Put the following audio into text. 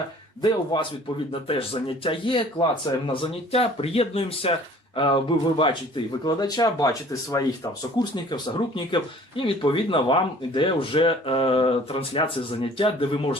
Де у вас відповідно теж заняття є, клацаємо на заняття, приєднуємося. Ви бачите викладача, бачите своїх там сокурсників, согрупників, і відповідно вам йде вже трансляція заняття, де ви можете.